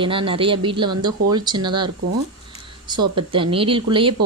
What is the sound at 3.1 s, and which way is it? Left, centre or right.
A woman's voice, centre.